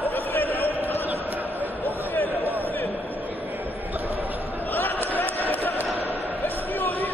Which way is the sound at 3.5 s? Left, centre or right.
Right.